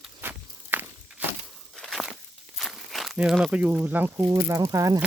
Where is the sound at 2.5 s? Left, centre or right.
Centre.